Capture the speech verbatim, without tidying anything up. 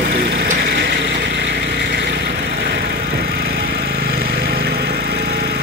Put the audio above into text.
(no speech)